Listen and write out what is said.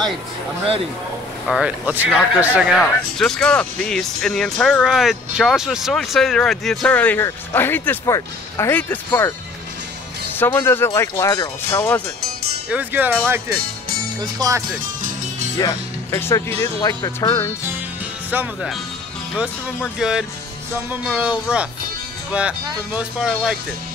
Right, I'm ready. All right, let's knock this thing out. Just got off Beast, and the entire ride, Josh was so excited to ride the entire ride here. I hate this part. I hate this part. Someone doesn't like laterals. How was it? It was good. I liked it. It was classic. Yeah, except you didn't like the turns. Some of them. Most of them were good. Some of them were a little rough. But for the most part, I liked it.